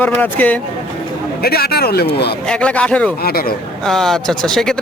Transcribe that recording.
পারবেন আজকে? এটি 18 নেবো বাপ। 1,18,000। 18। আচ্ছা আচ্ছা, সেক্ষেত্রে।